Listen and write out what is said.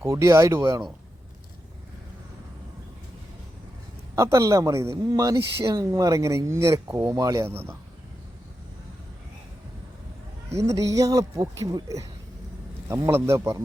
കൊടിയായിട്ട് പോയാണോ? അതല്ല പറയുന്നത്, മനുഷ്യന്മാരെങ്ങനെ ഇങ്ങനെ കോമാളിയാണെന്നാ. എന്നിട്ട് ഇയാളെ പൊക്കി നമ്മളെന്താ പറഞ്ഞു?